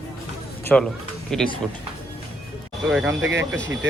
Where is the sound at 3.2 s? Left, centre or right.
Right.